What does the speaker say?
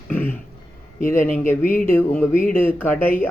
இதை நீங்கள் வீடு, உங்கள் வீடு, கடை,